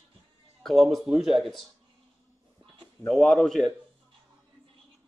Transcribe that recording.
Columbus Blue Jackets. No autos yet.